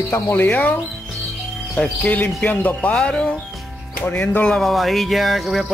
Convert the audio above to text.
Estamos liados. Aquí limpiando paro, poniendo la lavavajilla que voy a poner.